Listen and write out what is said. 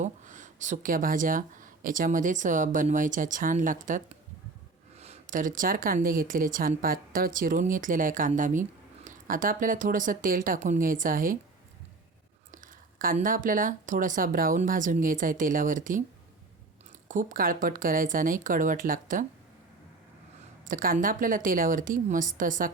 सुक्या भाज्या याच्यामध्येच बनवायच्या छान लागतात. तर 4 कांदे घेतलेले, छान पातळ चिरून घेतलेला आहे कांदा मी. आता आपल्याला थोडंसं तेल टाकून घ्यायचं आहे. कांदा आपल्याला थोडासा ब्राऊन भाजून घ्यायचा आहे तेलावरती, खूप काळपट करायचा नाही, कडवट लागतं. तर कांदा आपल्याला तेलावरती मस्त असा.